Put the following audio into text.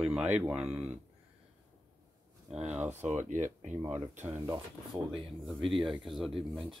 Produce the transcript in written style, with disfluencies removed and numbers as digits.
Made one, and I thought, yep, he might have turned off before the end of the video because I didn't mention.